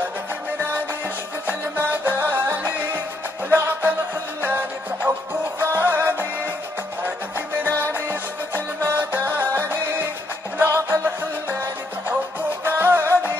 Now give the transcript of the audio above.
أنا في منامي شفت المداني، العقل خلاني في حبه فاني. أنا في منامي شفت المداني، العقل خلاني في حبه فاني.